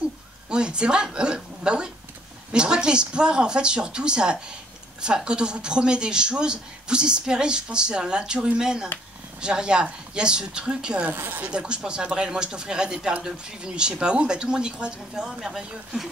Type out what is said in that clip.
Oui. C'est vrai, oui, bah oui. Mais je crois que l'espoir, en fait, surtout, ça. Enfin, quand on vous promet des choses, vous espérez, je pense que c'est dans la nature humaine. Genre, il y a ce truc, et d'un coup, je pense à Brel, moi je t'offrirai des perles de pluie venues de je sais pas où, bah, tout le monde y croit, tout le monde fait, oh, merveilleux.